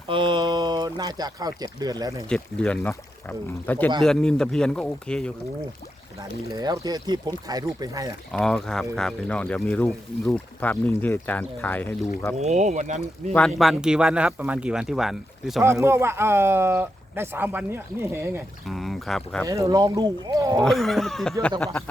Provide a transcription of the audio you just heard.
เออน่าจะเข้า7 เดือนแล้วเนี่ย 7 เดือนเนาะครับ เออ ถ้า7 เดือนนินตะเพียนก็โอเคอยู่ครับ โอ้ขนาดนี้แล้วที่ผมถ่ายรูปไปให้อ่ะ อ๋อครับครับพี่น้องเดี๋ยวมีรูปภาพนิ่งที่อาจารย์ถ่ายให้ดูครับ โอ้วันนั้นนี่ วันกี่วันนะครับ ประมาณกี่วันที่วันที่ส่งให้รูป ก็เมื่อว่าได้3 วันเนี้ยนี่แหไง อืมครับครับ แหเราลองดูโอ้ยมันติดเยอะจังวะ